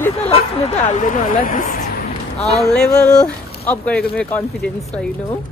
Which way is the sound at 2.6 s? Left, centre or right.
Centre.